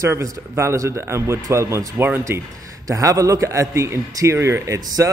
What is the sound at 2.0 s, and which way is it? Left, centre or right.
Speech, right.